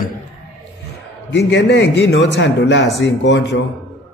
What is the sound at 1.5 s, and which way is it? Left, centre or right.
A man's voice, left.